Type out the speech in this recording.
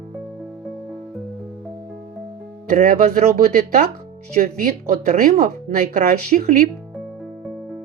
Треба зробити так, щоб він отримав найкращий хліб.